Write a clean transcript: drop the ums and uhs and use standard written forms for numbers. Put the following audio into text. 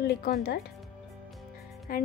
Click on that and